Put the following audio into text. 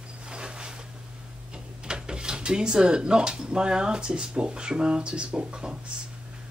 These are not my artist books from artist book class.